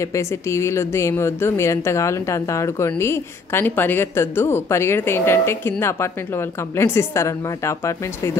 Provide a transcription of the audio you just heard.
చెప్పేసి టీవీలు వద్దు, ఏమి వద్దు, మీరు ఎంత కావాలంటే అంత ఆడుకోండి, కానీ పరిగెత్తొద్దు. పరిగెడితే ఏంటంటే కింద అపార్ట్మెంట్లో వాళ్ళు కంప్లైంట్స్ ఇస్తారనమాట. అపార్ట్మెంట్స్లో ఇది.